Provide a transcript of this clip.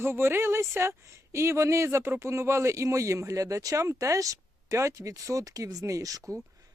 Говорилися, і вони запропонували і моїм глядачам теж 5% знижку.